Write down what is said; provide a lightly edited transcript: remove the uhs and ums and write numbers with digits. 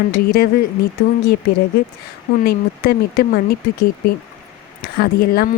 அன்று இரவு நீ தூங்கிய பிறகு உன்னை முத்தமிட்டு மன்னிப்பு கேட்பேன். அது எல்லாம்.